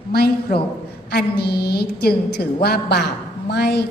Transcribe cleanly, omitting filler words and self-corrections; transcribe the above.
ไม่ครบ อันนี้จึงถือว่าบาปไม่